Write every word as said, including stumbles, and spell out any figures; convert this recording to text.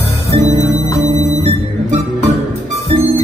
(no speech)